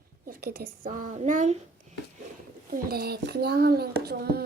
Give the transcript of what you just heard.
이렇게 됐으면, 근데 그냥 하면 좀.